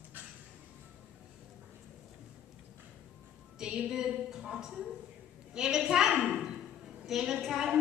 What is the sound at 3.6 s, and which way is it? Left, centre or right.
A woman's voice, centre.